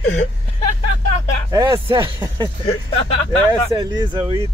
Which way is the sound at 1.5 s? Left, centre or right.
Centre.